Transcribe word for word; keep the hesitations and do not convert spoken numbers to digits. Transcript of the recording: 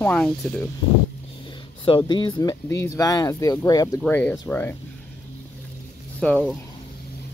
Trying to do. So these, these vines, they'll grab the grass, right? So.